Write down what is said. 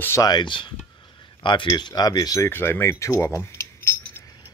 Sides, obviously, because I made two of them.